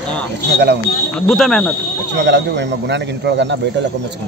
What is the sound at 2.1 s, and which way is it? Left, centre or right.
Speech, right.